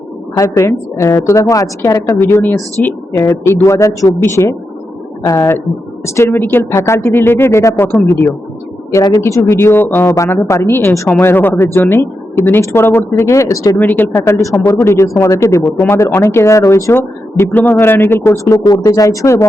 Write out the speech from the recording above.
Hi friends, তো দেখো, আজকে আরেকটা ভিডিও নিয়ে এসেছি। এই 2024-এ state medical faculty related এটা প্রথম ভিডিও। এর আগে কিছু ভিডিও বানাতে পারিনি সময়ের অভাবের জন্যেই, কিন্তু নেক্সট পরবর্তী থেকে state medical faculty সম্পর্কে ডিটেলস তোমাদেরকে দেবো। তোমাদের অনেকে যারা রয়েছে ডিপ্লোমা প্যারামেডিক্যাল কোর্সগুলো করতে চাইছো এবং